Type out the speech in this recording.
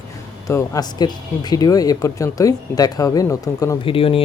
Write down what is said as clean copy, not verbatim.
তো আজকের ভিডিও এ পর্যন্তই, দেখা হবে নতুন কোনো ভিডিও নিয়ে।